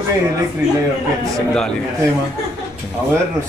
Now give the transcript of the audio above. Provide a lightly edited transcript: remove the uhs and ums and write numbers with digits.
Que es Electric Light Orchestra. Dale. El tema. A ver,